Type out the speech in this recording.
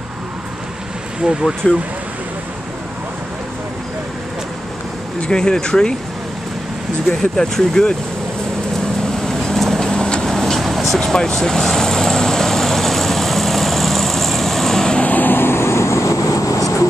World War II. He's going to hit a tree. He's going to hit that tree good. 6x6. It's cool.